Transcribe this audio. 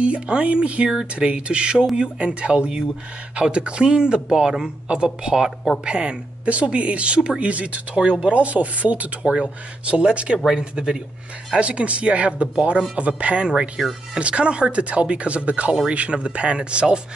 I am here today to show you and tell you how to clean the bottom of a pot or pan. This will be a super easy tutorial, but also a full tutorial. So let's get right into the video. As you can see, I have the bottom of a pan right here, and it's kind of hard to tell because of the coloration of the pan itself.